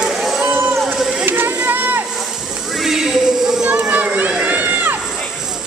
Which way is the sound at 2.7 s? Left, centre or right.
Centre.